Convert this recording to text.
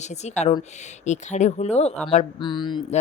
এসেছি, কারণ এখানে হলো আমার।